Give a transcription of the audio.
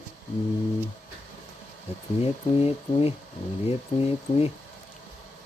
예쁨이, 예쁨이, 예쁨이, 우리 예쁨이, 예쁨이.